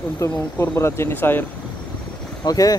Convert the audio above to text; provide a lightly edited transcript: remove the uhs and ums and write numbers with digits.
untuk mengukur berat jenis air. Oke.